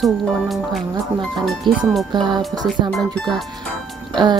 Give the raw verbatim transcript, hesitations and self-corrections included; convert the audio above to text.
Seneng banget makan iki. Semoga bos sampean juga. Uh,